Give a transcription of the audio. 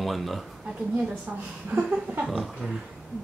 One. I can hear the sound.